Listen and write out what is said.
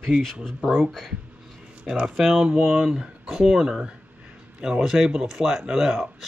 Piece was broke, and I found one corner and I was able to flatten it out.